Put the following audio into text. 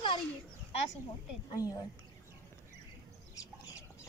ایسے موٹے۔